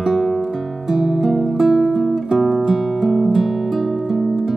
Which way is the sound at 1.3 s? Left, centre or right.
Centre.